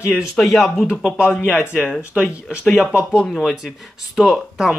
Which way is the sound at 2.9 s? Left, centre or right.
Centre.